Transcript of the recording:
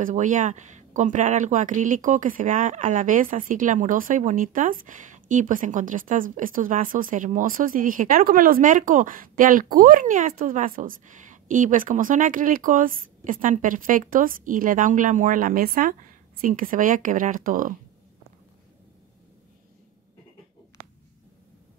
Pues voy a comprar algo acrílico que se vea a la vez así glamuroso y bonitas. Y pues encontré estos vasos hermosos y dije, claro que me los merco, de alcurnia estos vasos. Y pues como son acrílicos, están perfectos y le da un glamour a la mesa sin que se vaya a quebrar todo.